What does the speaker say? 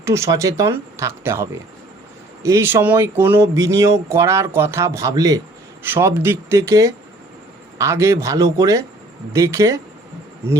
একটু সচেতন থাকতে হবে। এই সময় কোনো বিনিয়োগ করার কথা ভাবলে সব দিক থেকে আগে ভালো করে দেখে।